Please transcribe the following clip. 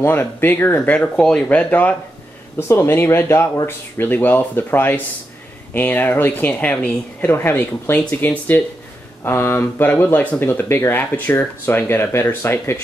Want a bigger and better quality red dot? This little mini red dot works really well for the price, and I really can't have any, I don't have any complaints against it. But I would like something with a bigger aperture so I can get a better sight picture.